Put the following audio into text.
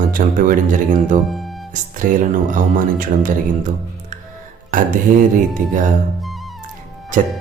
చంపివేయడం జరిగిందో, స్త్రీలను అవమానించడం జరిగిందో, అదే రీతిగా.